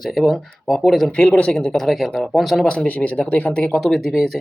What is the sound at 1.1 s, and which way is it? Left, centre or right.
Speech, centre.